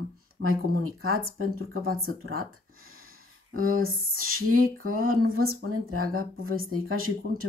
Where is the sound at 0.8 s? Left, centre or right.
Right.